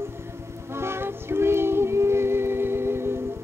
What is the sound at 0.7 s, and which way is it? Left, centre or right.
Music, right.